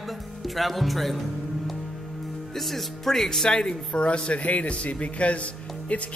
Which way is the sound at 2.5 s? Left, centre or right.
Centre.